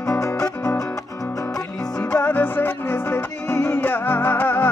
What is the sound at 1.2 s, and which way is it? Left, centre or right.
Music, left.